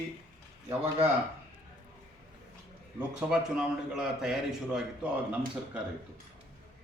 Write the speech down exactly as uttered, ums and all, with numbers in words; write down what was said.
ಯಾವಾಗ ಲೋಕಸಭಾ ಚುನಾವಣೆಗಳ ತಯಾರಿ ಶುರುವಾಗಿತ್ತು, ಆವಾಗ ನಮ್ಮ ಸರ್ಕಾರ ಇತ್ತು.